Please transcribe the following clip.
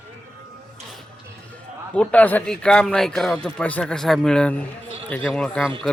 पोटासाठी काम नाही करावं तर पैसा कसा मिळेल? त्याच्यामुळं काम कर.